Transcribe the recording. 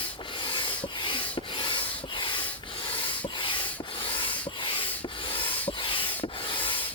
(no speech)